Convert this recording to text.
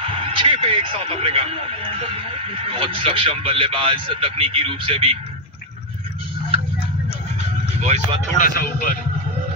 6 पे 1 south Africa. बहुत सक्षम बल्लेबाज तकनीकी रूप से भी। वो इस बार थोड़ा सा ऊपर।